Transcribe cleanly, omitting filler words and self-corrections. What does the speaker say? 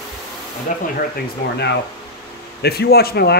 It'll definitely hurt things more. Now, if you watch my last